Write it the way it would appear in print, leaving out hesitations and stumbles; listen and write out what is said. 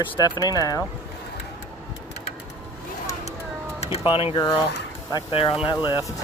Stephanie now. Couponing girl back there on that lift.